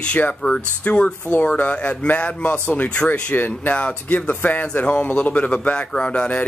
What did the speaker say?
Shepherd, Stuart, Florida, at Mad Muscle Nutrition. Now, to give the fans at home a little bit of a background on Eddie.